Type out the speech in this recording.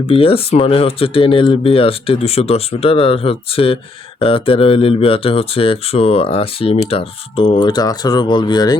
LBS মানে হচ্ছে 10 LB আসতে 210 মিটার, আর হচ্ছে 13 LLB আটে হচ্ছে 180 মিটার। তো এটা 18 বল বিয়ারিং।